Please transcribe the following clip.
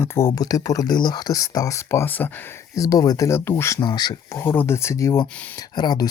Твого, бо Ти породила Христа, Спаса і Збавителя душ наших. Богородице Діво, радуйся.